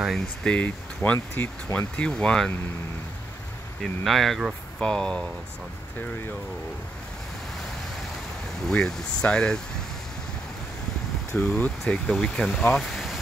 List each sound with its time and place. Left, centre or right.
0.1 s speech: centre
3.8 s speech: centre
5.9 s speech: left
8.6 s speech: centre
11.3 s speech: left
11.9 s speech: centre
12.7 s speech: centre